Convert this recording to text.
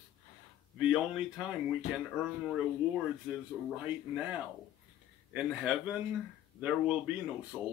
The only time we can earn rewards is right now. In heaven, there will be no soul.